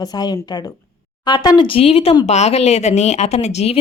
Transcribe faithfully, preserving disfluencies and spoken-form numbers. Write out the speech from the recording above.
వ్యవసాయం ఉంటాడు. అతను జీవితం బాగలేదని, అతని జీవితం.